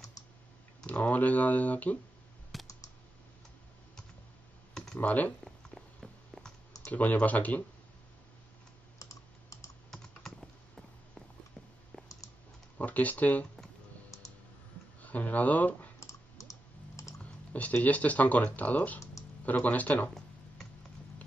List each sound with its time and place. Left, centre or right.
0.8 s speech: left
2.5 s computer keyboard: centre
5.0 s speech: left
6.3 s a sound: left
6.9 s speech: left
9.8 s computer keyboard: centre
11.9 s clicking: centre
12.7 s speech: left
15.0 s speech: left
17.2 s typing: left
17.8 s speech: left